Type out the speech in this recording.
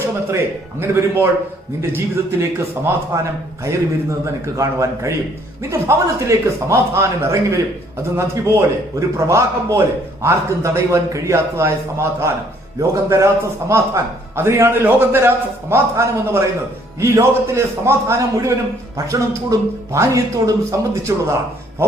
അത്രേ. അങ്ങനെ വരുമ്പോൾ നിന്റെ ജീവിതത്തിലേക്ക് സമാധാനം കയറി വരുന്നത് നിനക്ക് കാണുവാൻ കഴിയും. നിന്റെ ഭവനത്തിലേക്ക് സമാധാനം ഇറങ്ങി വരും. അത് നദി പോലെ, ഒരു പ്രവാഹം പോലെ, ആർക്കും തടയുവാൻ കഴിയാത്തതായ സമാധാനം, ലോകം തരാത്ത സമാധാനം. അതിനെയാണ് ലോകം തരാത്ത സമാധാനം എന്ന് പറയുന്നത്. ഈ ലോകത്തിലെ സമാധാനം മുഴുവനും ഭക്ഷണത്തോടും പാനീയത്തോടും സംബന്ധിച്ചുള്ളതാണ്.